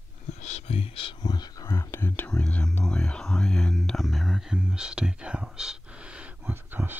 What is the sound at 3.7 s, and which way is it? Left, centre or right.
Speech, centre.